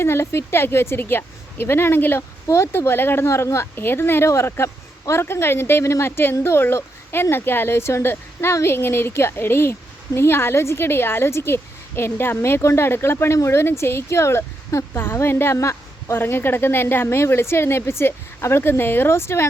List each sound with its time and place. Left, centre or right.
0.0 s a woman's voice: left